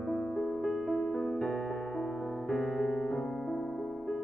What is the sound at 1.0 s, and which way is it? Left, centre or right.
Keyboard, centre.